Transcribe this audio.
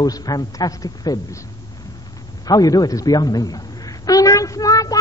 Those fantastic fibs. How you do it is beyond me. Ain't I smart,